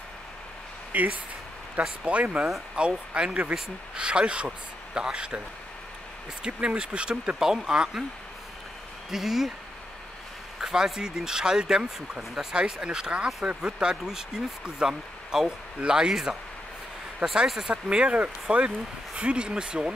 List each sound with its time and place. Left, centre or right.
0.9 s speech: right
6.4 s speech: centre
9.1 s speech: centre
10.6 s speech: centre